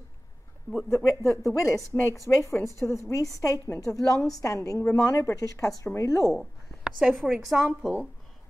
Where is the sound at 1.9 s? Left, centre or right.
Left.